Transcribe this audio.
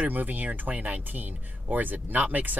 Moving here in 2019, or does it not make sense?